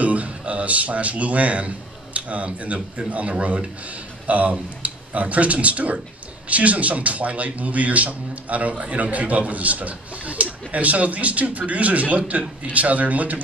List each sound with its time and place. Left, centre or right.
0.0 s a man's voice: right